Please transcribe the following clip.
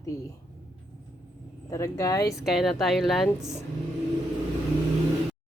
Tara guys, kaya na tayo lunch.